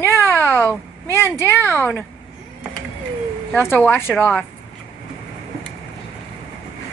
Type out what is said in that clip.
No! Man down! You have to wash it off.